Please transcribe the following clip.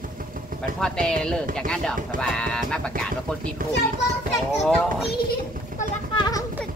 บัดพอแต่เลิกจากงานดอง เพราะว่ามาประกาศว่าคนติดโควิด โอ้ย คนละครั้ง